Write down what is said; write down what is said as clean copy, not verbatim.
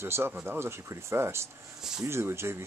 This up. Now that was actually pretty fast. Usually with JV.